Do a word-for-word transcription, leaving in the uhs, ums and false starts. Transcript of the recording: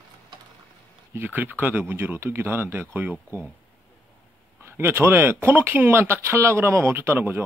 이게 그래픽카드 문제로 뜨기도 하는데 거의 없고. 그러니까 전에 코너킥만 딱 찰라 그러면 멈췄다는 거죠.